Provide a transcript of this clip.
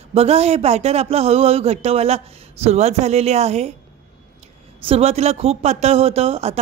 बघा, हे बॅटर आपलं हळूहळू घट्ट व्हायला सुरुवात झालेली आहे. सुरुवातीला खूप पातळ होतं, आता.